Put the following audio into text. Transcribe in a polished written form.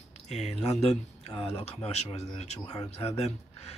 In London, a lot of commercial residential homes have them.